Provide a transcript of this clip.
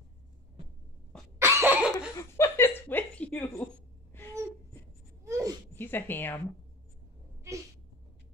What is with you? He's a ham.